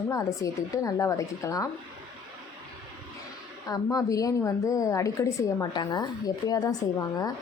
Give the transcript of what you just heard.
அதை சேர்த்துக்கிட்டு நல்லா வதக்கிக்கலாம். அம்மா பிரியாணி வந்து அடிக்கடி செய்ய மாட்டாங்க, எப்போயா தான் செய்வாங்க.